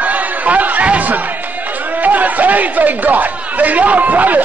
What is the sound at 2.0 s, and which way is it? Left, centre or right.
Speech, right.